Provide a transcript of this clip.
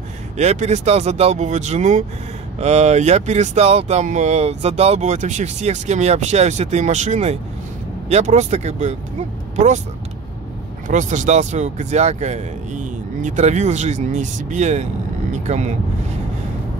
Я перестал задалбывать жену, я перестал там задалбывать вообще всех, с кем я общаюсь этой машиной. Я просто как бы, ну, просто ждал своего Кодиака и не травил жизнь ни себе, никому.